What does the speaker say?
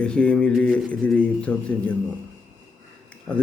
ലെഹേമിലെ എതിരെ യുദ്ധത്തിന് ചെന്നു. അത്.